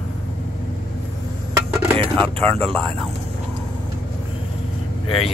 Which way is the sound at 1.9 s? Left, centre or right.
Centre.